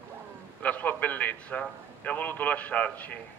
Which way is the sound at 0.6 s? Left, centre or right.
Centre.